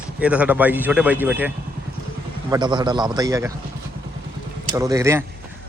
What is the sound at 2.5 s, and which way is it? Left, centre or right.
A man's voice, centre.